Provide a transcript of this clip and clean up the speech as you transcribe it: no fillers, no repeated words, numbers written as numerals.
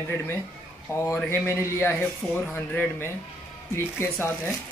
में, और ये मैंने लिया है 400 में, क्लिप के साथ है।